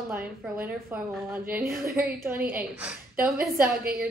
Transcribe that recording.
Online for winter formal on January 28th. Don't miss out. Get your